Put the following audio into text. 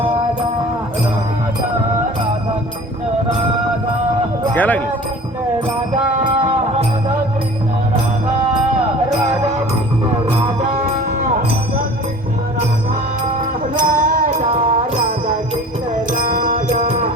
घ्या लागली.